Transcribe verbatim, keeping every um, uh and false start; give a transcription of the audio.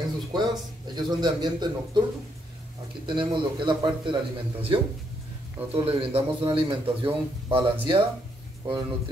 En sus cuevas, ellos son de ambiente nocturno. Aquí tenemos lo que es la parte de la alimentación. Nosotros le brindamos una alimentación balanceada con el nutriente.